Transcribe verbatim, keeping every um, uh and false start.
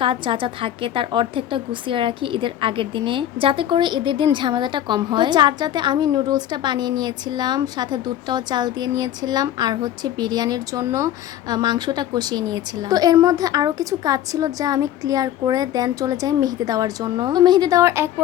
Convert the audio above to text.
কাজ যা যা থাকে তার অর্ধেকটা গুছিয়ে রাখি ঈদের আগের দিনে, যাতে করে ঈদের দিন ঝামেলাটা কম হয়। চাঁদ রাতে আমি নুডলসটা বানিয়ে নিয়েছিলাম, সাথে দুধটাও চাল দিয়ে নিয়েছিলাম, আর হচ্ছে বিরিয়ানির জন্য মাংসটা কষিয়ে নিয়েছিলাম। তো এর মধ্যে আরও কিছু কাজ ছিল যা আমি ক্লিয়ার করে দেন চলে যাই মেহেদি দেওয়ার জন্য। তো মেহেদি দেওয়ার এক।